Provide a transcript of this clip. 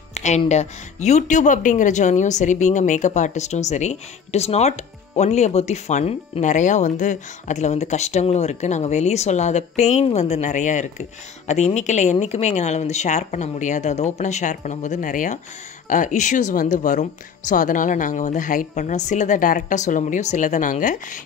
And YouTube அப்படிங்கிற ஜேர்னியும் சரி, being a makeup ஆர்டிஸ்ட்டும் சரி, it is not only about the fun. நிறையா வந்து அதில் வந்து கஷ்டங்களும் இருக்குது. நாங்கள் வெளியே சொல்லாத பெயின் வந்து நிறையா இருக்குது. அது இன்றைக்கி இல்லை என்றைக்குமே எங்களால் வந்து ஷேர் பண்ண முடியாது. அதை ஓப்பனாக ஷேர் பண்ணும்போது நிறையா இஷ்யூஸ் வந்து வரும். ஸோ அதனால் நாங்கள் வந்து ஹைட் பண்ணுறோம். சிலதை டேரெக்டாக சொல்ல முடியும், சிலதை நாங்கள்